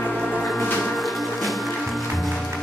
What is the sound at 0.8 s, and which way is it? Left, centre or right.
Music, centre.